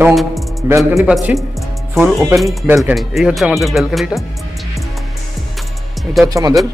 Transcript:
এবং ব্যালকনি পাচ্ছি, ফুল open balcony. এই হচ্ছে আমাদের ব্যালকনিটা, এটা হচ্ছে আমাদের।